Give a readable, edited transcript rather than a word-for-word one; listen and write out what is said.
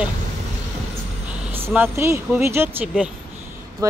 Смотри, уведет тебе.